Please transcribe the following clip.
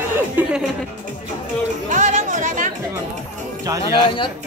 Bác ơi, bác ngồi đây bác. Chả gì.